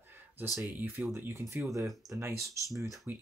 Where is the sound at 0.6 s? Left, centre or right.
Right.